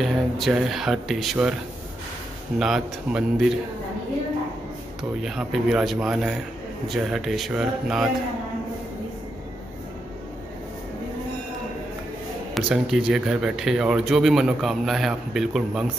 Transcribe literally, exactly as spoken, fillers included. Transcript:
है जय हटेश्वर नाथ मंदिर, तो यहाँ पे विराजमान है जय हटेश्वर नाथ। दर्शन कीजिए घर बैठे और जो भी मनोकामना है आप बिल्कुल मांग।